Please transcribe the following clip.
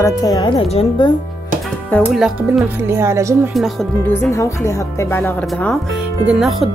تاعي على جنب، ولا قبل ما نخليها على جنب نروح ناخذ ندوزنها ونخليها تطيب على غرضها. إذا ناخذ.